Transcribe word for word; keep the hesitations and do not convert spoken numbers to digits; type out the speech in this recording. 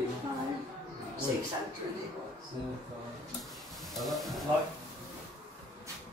Five, six hundred it was. Yeah, I like, like.